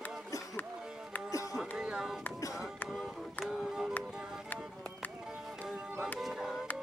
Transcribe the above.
Mami ya.